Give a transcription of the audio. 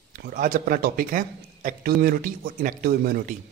और आज अपना टॉपिक है एक्टिव इम्यूनिटी और इनएक्टिव इम्यूनिटी।